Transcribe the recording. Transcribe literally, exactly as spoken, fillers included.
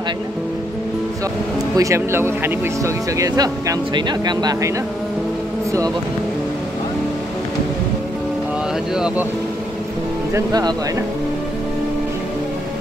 होइन। सो पैसा पनि लगभग खाने पैसा सकिसकेको छ, काम छैन, काम भएको छैन। सो अब हजुर अब हुन्छ नि त अब होइन।